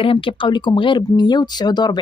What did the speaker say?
درهم كيبقاو لكم غير ب 149.